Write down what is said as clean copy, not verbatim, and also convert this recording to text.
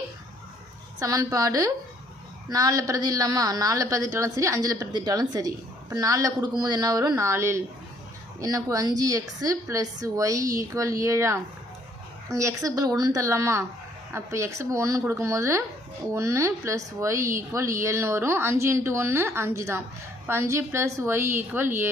சமன்பாடு நாலில் பிரதி இல்லாமா? நாலில் பிரதிட்டாலும் சரி, அஞ்சில் பிரதிட்டாலும் சரி. இப்போ நாலில் கொடுக்கும்போது என்ன வரும்? நாலில் என்ன? அஞ்சு x plus Y equal ஏழா? இங்கே எக்ஸுக்கு பதில் ஒன்று தரலாமா? அப்போ எக்ஸுக்கு ஒன்று கொடுக்கும்போது ஒன்று plus Y equal ஏழுன்னு வரும். அஞ்சு இன்ட்டு ஒன்று அஞ்சு தான். இப்போ அஞ்சு plus Y equal ஏழு.